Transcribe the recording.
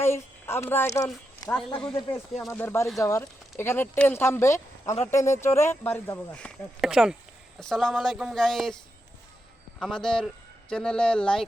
আমরা এখন রাস্তা খুঁজে পেয়েছি আমাদের বাড়ি যাওয়ার। এখানে ট্রেন থামবে, আমরা ট্রেনে চড়ে বাড়ি যাবো। অ্যাকশন। আসসালামু আলাইকুম গাইস, আমাদের চ্যানেলে লাইক।